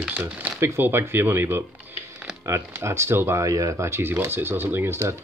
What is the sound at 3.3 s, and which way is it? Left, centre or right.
Speech, right.